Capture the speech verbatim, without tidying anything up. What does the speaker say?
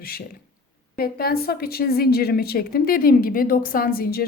Görüşelim. Evet, ben sap için zincirimi çektim. Dediğim gibi doksan zincir.